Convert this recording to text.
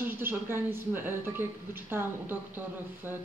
Że też organizm, tak jak wyczytałam u doktor w